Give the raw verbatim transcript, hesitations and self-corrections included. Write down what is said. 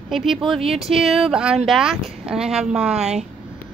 Hey people of YouTube, I'm back and I have my